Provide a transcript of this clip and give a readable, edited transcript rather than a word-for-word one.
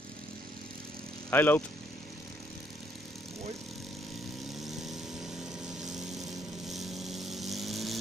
Hij loopt. Mooi.